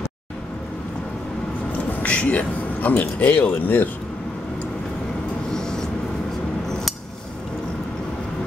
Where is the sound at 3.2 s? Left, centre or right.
Left.